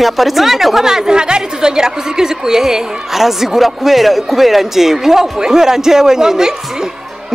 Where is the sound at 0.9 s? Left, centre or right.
Right.